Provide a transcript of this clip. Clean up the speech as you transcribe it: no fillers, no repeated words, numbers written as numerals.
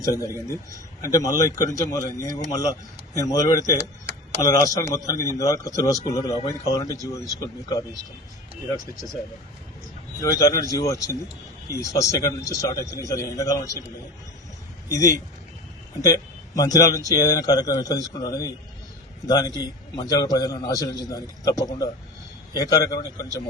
జరిగింది. అంటే మళ్ళీ ఇక్కడ నుంచే మొదలైంది. నేను కూడా మళ్ళీ నేను మొదలు పెడితే మళ్ళీ రాష్ట్రానికి మొత్తానికి దీని ద్వారా కస్తూర్బా స్కూల్లో లాభమైంది. కావాలంటే జీవో తీసుకోండి, మీరు కాపీ తీసుకోండి, జిరాక్స్ ఇచ్చేసారు. 20 తారీఖు నాడు జీవో వచ్చింది. ఈ ఫస్ట్ సెకండ్ నుంచి స్టార్ట్ అవుతుంది. సరే, ఎండాకాలం వచ్చింది. ఇది అంటే మంచిర్యాల నుంచి ఏదైనా కార్యక్రమం ఎట్లా తీసుకుంటారు అనేది దానికి మంచిర్యాల ప్రజలను ఆశీర్వదించిన దానికి తప్పకుండా ఏ కార్యక్రమం ఇక్కడి నుంచి.